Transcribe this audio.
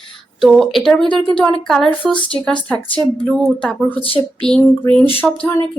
তো এটার ভিতর কিন্তু অনেক কালারফুল স্টিকার্স থাকছে, ব্লু, তারপর হচ্ছে পিঙ্ক, গ্রিন, সব ধরনের।